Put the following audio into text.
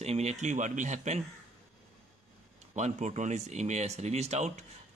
Immediately what will happen? One proton is released out.